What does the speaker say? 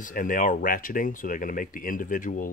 And they are ratcheting, so they're going to make the individual